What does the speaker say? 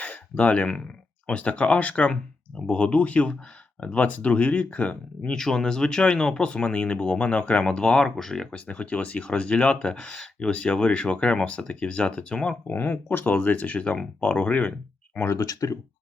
Далі, ось така ашка, Богодухів. 22 рік, нічого незвичайного, просто в мене її не було. У мене окремо два аркуші, якось не хотілося їх розділяти. І ось я вирішив окремо все-таки взяти цю марку. Ну, коштувало, здається, щось там пару гривень, може до 4.